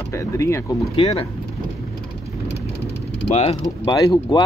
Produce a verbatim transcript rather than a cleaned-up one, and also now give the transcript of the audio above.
Pedrinha, como queira. Bairro, bairro Guará.